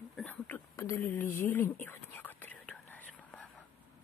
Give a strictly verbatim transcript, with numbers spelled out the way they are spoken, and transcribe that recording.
Нам тут подарили зелень, и вот некоторые вот у нас мама.